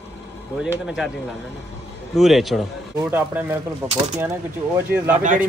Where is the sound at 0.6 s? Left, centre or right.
Centre.